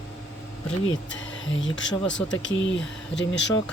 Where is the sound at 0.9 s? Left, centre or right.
Left.